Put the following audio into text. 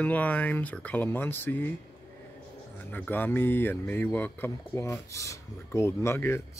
Limes or calamansi, Nagami and Meiwa kumquats, the gold nuggets.